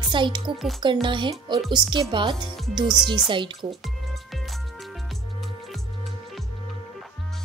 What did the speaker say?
Side को cook करना है और उसके बाद दूसरी साइड को।